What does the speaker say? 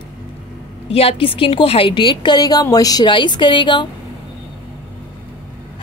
ये आपकी स्किन को हाइड्रेट करेगा, मॉइस्चराइज करेगा।